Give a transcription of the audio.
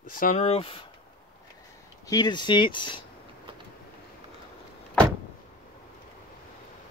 The sunroof, heated seats.